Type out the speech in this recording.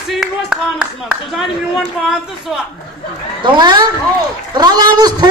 سِنۍ روزِ تھانس منٛز، سُہ زانہِ میون پان تہٕ سُہ۔ دوٚپمَے، رلاوُس۔